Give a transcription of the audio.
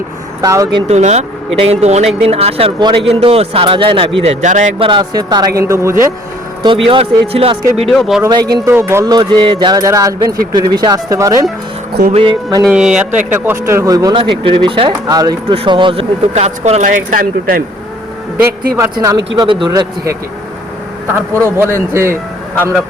তাও কিন্তু না, এটা কিন্তু অনেক দিন আসার পরে কিন্তু সারা যায় না বিদেশ। যারা একবার আসে তারা কিন্তু বুঝে। তো ভিউয়ার্স, এই ছিল আজকের ভিডিও। বড় ভাই কিন্তু বললো যে যারা যারা আসবেন ফ্যাক্টরি বিষয়ে আসতে পারেন, খুবই মানে এত একটা কষ্টের হইব না ফ্যাক্টরি বিষয়, আর একটু সহজ, কিন্তু কাজ করা লাগে time to time. দেখতেই পাচ্ছেন আমি কিভাবে ধরে রাখছি হ্যাকে, তারপরেও বলেন যে আমরা।